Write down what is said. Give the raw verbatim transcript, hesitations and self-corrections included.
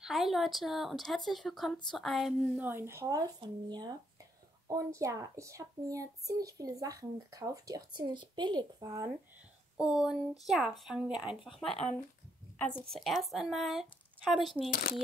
Hi Leute und herzlich willkommen zu einem neuen Haul von mir. Und ja, ich habe mir ziemlich viele Sachen gekauft, die auch ziemlich billig waren. Und ja, fangen wir einfach mal an. Also zuerst einmal habe ich mir hier